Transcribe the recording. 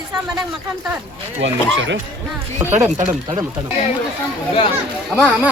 ಮನ್ಯಾಗ ಮಖಂತಾರ. ಒಂದ್ ನಿಮಿಷ ರೀ, ತಡಮ್ ತಡಮ್ ತಡಮ್ ತಡಮ್. ಅಮ್ಮ ಅಮ್ಮ.